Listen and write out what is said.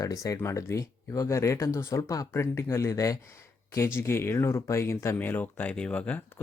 Decide ಮಾಡಿದ್ವಿ. ಇವಾಗ ರೇಟಂತೂ ಸ್ವಲ್ಪ ಅಪ್ರೆಂಟಿಂಗಲ್ಲಿದೆ. ಕೆಜಿಗೆ 700 ರೂಪಾಯಿಗಿಂತ ಮೇಲೆ ಹೋಗ್ತಾ ಇದೆ ಇವಾಗ.